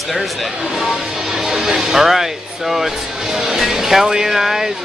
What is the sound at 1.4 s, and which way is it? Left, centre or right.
Speech, centre.